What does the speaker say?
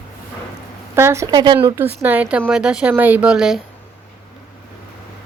তা আসলে এটা নুডলস না, এটা ময়দা সেমাই বলে।